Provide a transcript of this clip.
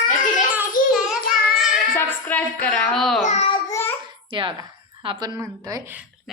Subscribe करा. हो, हे बघा, आपण म्हणतोय.